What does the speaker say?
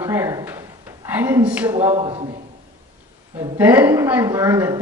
Prayer, I didn't sit well with me. But then when I learned that